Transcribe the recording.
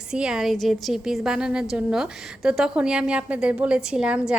আর এই যে three piece বানানোর জন্য, তো তখনই আমি আপনাদের বলেছিলাম যে।